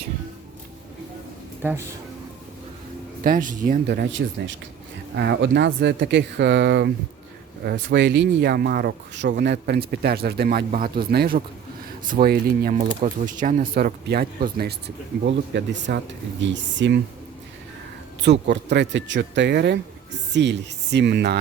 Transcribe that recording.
Теж є, до речі, знижки. Одна з таких своя лінія марок, що вони, в принципі, теж завжди мають багато знижок. Своя лінія молоко згущене 45 по знижці. Було 58. Цукор 34, сіль 17.